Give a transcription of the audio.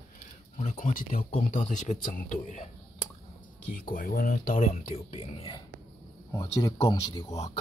我来看这条管到底是欲装佗咧？奇怪，我哪斗了毋著边的。哦，这个管是伫外。